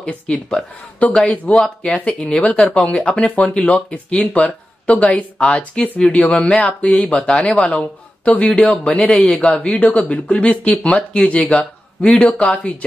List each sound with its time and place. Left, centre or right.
0.0 s speech: left